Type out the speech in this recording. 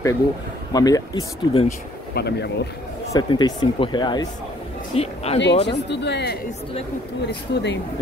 Pegou uma meia estudante para meu amor, R$ 75. E agora... Gente, isso tudo é cultura, estudem.